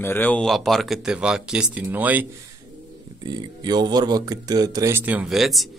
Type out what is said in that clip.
Mereu apar câteva chestii noi. E o vorbă: cât trăiești, înveți.